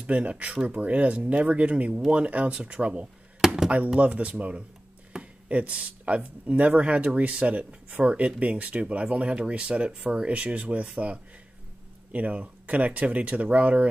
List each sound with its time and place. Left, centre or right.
0.0 s speech: right
3.3 s a sound: centre
3.9 s speech: right